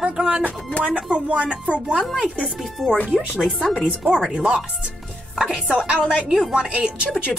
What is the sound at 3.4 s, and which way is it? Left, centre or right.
Speech, left.